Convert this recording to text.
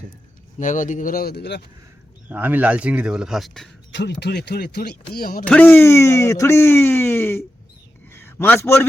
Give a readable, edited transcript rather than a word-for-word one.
দেখো ওদিকে ঘোরাও, ওদিকে ঘোরাও। আমি লাল চিংড়ি দেবো ফার্স্ট। থুড়ি থুড়ি থুড়ি থুড়ি, এই আমার থুড়ি থুড়ি মাছ পড়বি।